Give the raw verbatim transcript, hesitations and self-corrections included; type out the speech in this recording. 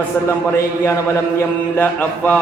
വസല്ലം പറയുകയാണ്, വലം യംല.